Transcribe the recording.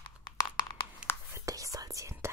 Für dich soll es jeden Tag.